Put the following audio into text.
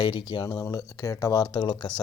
ആയിരിക്കുകയാണ് നമ്മൾ കേട്ട വാർത്തകളൊക്കെ.